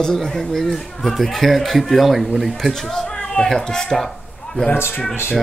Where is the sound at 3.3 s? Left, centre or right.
Centre.